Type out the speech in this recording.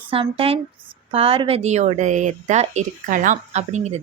Sometimes பார்வதியோட தான் இருக்கலாம் அப்படிங்கிறது.